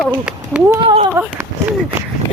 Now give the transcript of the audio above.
Wow.